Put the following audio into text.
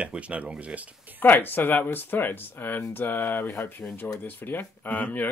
Yeah, which no longer exist. Great, so that was Threads, and we hope you enjoyed this video.